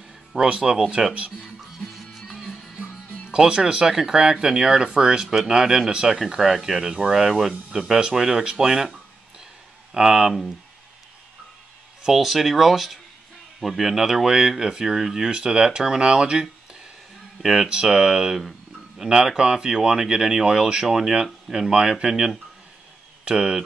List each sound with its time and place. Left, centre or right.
0.4 s speech: centre
2.0 s music: centre
2.8 s music: centre
4.1 s speech: centre
9.9 s speech: centre
12.0 s speech: centre